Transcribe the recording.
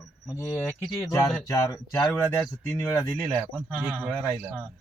म्हणजे किती डोस चार चार चार वेळा द्यायचं, तीन वेळा दिलेला आहे आपण, एक वेळा राहिला.